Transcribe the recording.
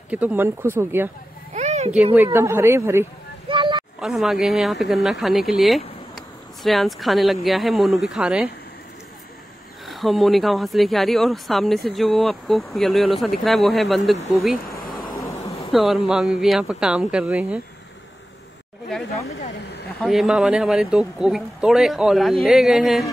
कि तो मन खुश हो गया, गेहूं एकदम हरे भरे। और हम आ गए हैं यहाँ पे गन्ना खाने के लिए। श्रेयांश खाने लग गया है, मोनू भी खा रहे हैं और मोनिका वहां से लेके आ रही है। और सामने से जो वो आपको येलो येलो सा दिख रहा है वो है बंद गोभी। और मामी भी यहाँ पर काम कर रहे हैं। ये मामा ने हमारे दो गोभी तोड़े और ले गए हैं।